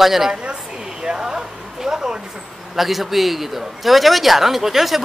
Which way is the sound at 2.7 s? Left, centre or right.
Centre.